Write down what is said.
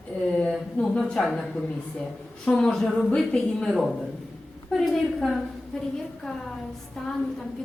Ну, навчальна комісія, що може робити, і ми робимо. Перевірка. Перевірка стану там.